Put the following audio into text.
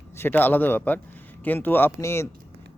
সেটা আলাদা ব্যাপার। কিন্তু আপনি